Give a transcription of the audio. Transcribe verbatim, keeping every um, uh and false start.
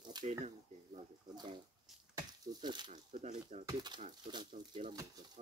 Ở bên năng thì là cái con bò. Tôi tất cả tôi đang đi chào tiếp thả tôi đang trong chế là một cái.